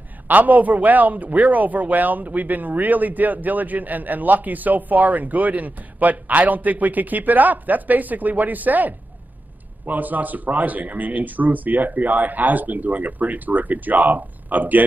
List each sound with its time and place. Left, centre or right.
0.3 s speech: right